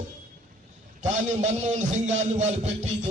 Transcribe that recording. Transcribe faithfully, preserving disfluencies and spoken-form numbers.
కానీ మన్మోహన్ సింగ్ గారిని వాళ్ళు పెట్టి.